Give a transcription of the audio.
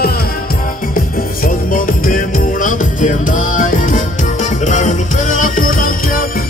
सजमन तें म्हूण आमचें दायज. राहुल पेरेरा.